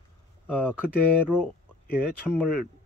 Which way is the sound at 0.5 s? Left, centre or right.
Centre.